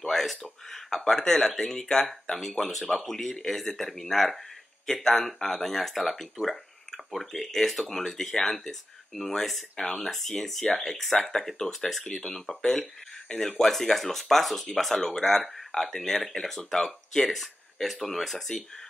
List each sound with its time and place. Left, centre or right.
0.0 s a sound: centre
0.4 s speech: centre
9.8 s speech: centre
10.0 s speech: centre